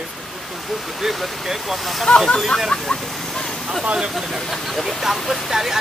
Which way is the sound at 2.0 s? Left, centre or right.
Left.